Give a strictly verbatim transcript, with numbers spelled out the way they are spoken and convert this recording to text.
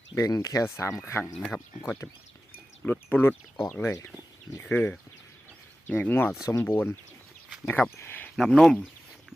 เบ่งแค่สามครั้งนะครับ ก็จะ หลุดปลุดออกเลย นี่คือ นี่งวดสมบูรณ์ นะครับน้ำนม